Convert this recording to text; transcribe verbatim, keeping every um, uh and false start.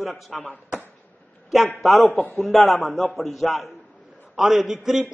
સુરક્ષા માટે, ક્યાંક તારો પગ કુંડાળામાં ન પડી જાય. અને દીકરી.